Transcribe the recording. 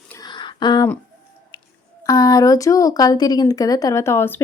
ఆ రోజు కళ్ళు తిరిగింది కదా, తర్వాత.